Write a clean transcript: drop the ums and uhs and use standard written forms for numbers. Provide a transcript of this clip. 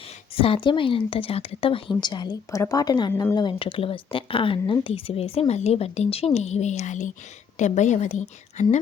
సాధ్యమైనంత జాగ్రత్త వహించాలి. పొరపాటున అన్నంలో వెంట్రుకలు వస్తే ఆ అన్నం తీసివేసి మళ్ళీ వడ్డించి నెయ్యి వేయాలి. 70వది, అన్నం.